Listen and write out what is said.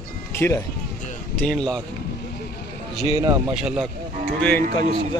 खीरा है 3 लाख। ये ना माशाल्लाह, क्योंकि इनका जो सीज़न।